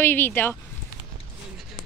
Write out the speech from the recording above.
Video.